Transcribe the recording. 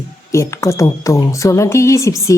11 ก็ตรงๆ ส่วนวันที่